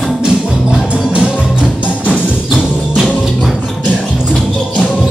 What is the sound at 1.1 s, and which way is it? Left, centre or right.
Music, right.